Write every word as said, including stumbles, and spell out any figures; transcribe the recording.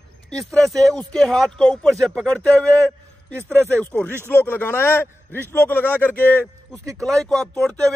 इस तरह से उसके हाथ को ऊपर से पकड़ते हुए इस तरह से उसको रिस्ट लॉक लगाना है। रिस्ट लॉक लगा करके उसकी कलाई को आप तोड़ते हुए।